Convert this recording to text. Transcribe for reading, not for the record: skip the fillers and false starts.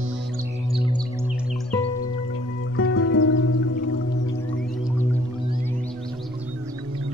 (no speech)